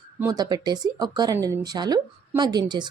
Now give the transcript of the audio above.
మూత పెట్టేసి ఒక 2 నిమిషాలు మగ్గించేసుకో.